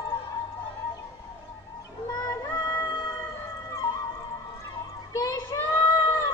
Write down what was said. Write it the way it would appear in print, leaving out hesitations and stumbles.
Madhav, Keshav.